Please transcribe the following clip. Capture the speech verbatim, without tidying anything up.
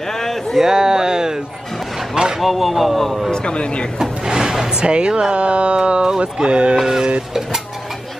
Yes. Yes. Whoa, whoa, whoa, whoa, whoa. Who's coming in here? Taylor, what's good?